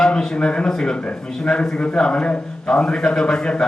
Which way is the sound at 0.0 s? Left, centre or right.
Centre.